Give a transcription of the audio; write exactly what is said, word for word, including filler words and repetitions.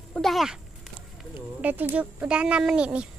Udah ya? Udah tujuh, udah enam menit nih.